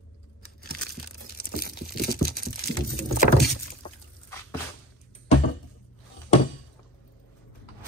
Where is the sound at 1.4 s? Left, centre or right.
Left.